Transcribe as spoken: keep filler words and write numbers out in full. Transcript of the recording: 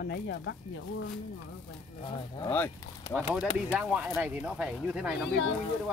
Nãy giờ bắt dỗ nó ngồi quạt lửa. Rồi. Mà thôi đã đi ra ngoại này thì nó phải như thế này nó mới vui chứ đúng không?